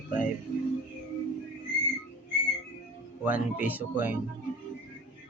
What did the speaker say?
5 1 peso coin.